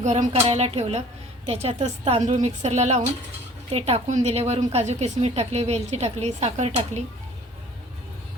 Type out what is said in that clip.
गरम करायला ठेवलं, त्याच्यातच तांदूळ मिक्सरला लावून ते टाकून दिले. वरून काजू किसमिस टाकले, वेलची टाकली, साखर टाकली.